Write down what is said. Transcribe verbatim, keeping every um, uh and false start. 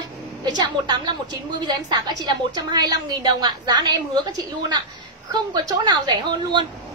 Đấy chị ạ, một tám lăm một chín mươi, bây giờ em xả các chị là một trăm hai mươi lăm nghìn đồng ạ. Giá này em hứa các chị luôn ạ, không có chỗ nào rẻ hơn luôn.